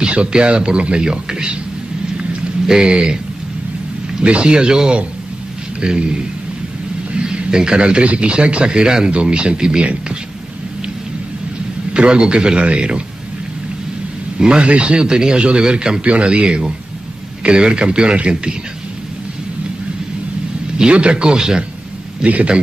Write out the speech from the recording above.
Pisoteada por los mediocres. Decía yo en Canal 13, quizá exagerando mis sentimientos, pero algo que es verdadero. Más deseo tenía yo de ver campeón a Diego que de ver campeón a Argentina. Y otra cosa, dije también.